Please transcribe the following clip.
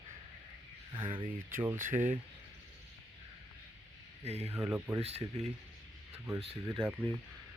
আর এই চলছে, এই হলো পরিস্থিতি। তো পরিস্থিতিটা আপনি